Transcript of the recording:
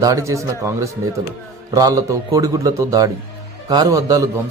దాడి చేసిన కాంగ్రెస్ నేతలు రాళ్లతో, కోడిగుడ్లతో దాడి, కారు అద్దాలు ధ్వంసం.